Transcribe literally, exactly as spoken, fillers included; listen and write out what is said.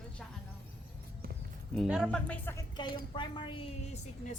Siya ano. Mm. Pero pag may sakit ka, yung primary sickness.